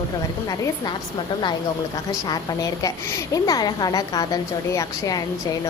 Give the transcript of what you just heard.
வரைக்கும் நிறைய ஸ்னாப்ஸ் மட்டும் நான் இங்கே உங்களுக்காக ஷேர் பண்ணியிருக்கேன். இந்த அழகான காதல் ஜோடி அக்ஷயா அண்ட் ஜெயின்.